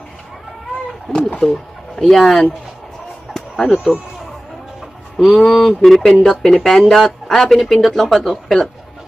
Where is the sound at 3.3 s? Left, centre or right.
Centre.